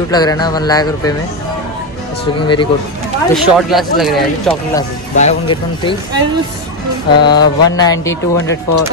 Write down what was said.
लग रहा है ना 1 लाख रुपए में। It's looking very good. तो शॉर्ट ग्लासेस लग रहे हैं, chocolate glasses, buy one get one free. 190, 200 for.